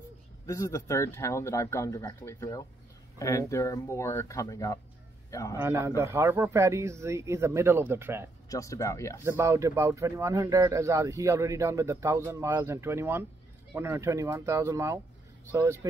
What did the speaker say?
This is the third town that I've gone directly through, and there are more coming up. And the Harper Ferry is the middle of the track. Just about, yes. It's about 2,100, as he already done with the 1,000 miles and 121,000 miles. So it's